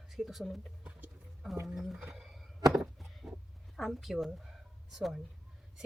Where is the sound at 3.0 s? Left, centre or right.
Centre.